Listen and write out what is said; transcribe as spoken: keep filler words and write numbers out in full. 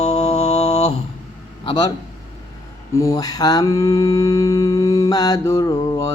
আবার মুহাম্মাদুর।